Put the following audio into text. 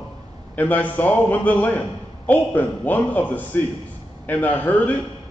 And I saw when the Lamb opened one of the seals, and I heard it.